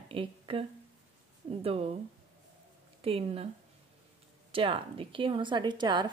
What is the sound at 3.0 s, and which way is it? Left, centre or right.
Speech, right.